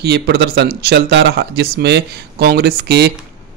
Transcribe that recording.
ये प्रदर्शन चलता रहा, जिसमें कांग्रेस के।